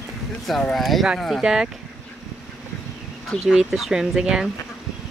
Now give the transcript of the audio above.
It's all right. Roxy Duck, did you eat the shrooms again?